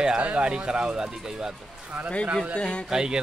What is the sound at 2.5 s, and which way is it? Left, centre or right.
Speech, left.